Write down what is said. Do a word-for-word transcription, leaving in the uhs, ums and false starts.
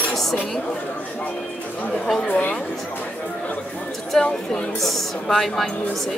To sing in the whole world, to tell things by my music.